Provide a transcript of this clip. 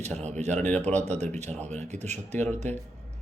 বিচার হবে, যারা নিরপরাধ তাদের বিচার হবে না। কিন্তু সত্যিকার অর্থে